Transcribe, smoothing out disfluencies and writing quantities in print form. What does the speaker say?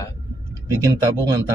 Bikin tabungan.